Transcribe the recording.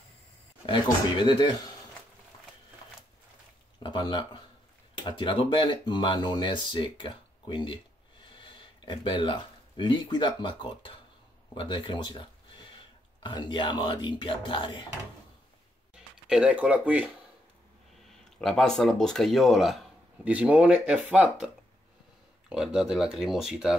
Ecco qui, vedete? La panna ha tirato bene, ma non è secca, quindi è bella liquida ma cotta. Guardate che cremosità. Andiamo ad impiattare. Ed eccola qui, la pasta alla boscaiola di Simone è fatta. Guardate la cremosità.